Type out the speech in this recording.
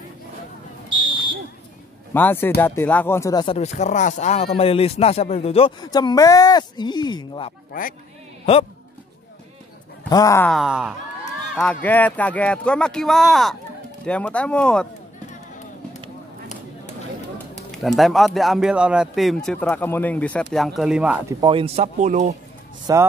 Masih Dati lakukan sudah servis keras, angkat kembali Lisna siapa dituju? Cemes, ih ngelaprek. Hup. Hah. Kaget, kaget. Gua makiwa. Diemut-emut. Dan time out diambil oleh tim Citra Kemuning di set yang kelima di poin 10-10.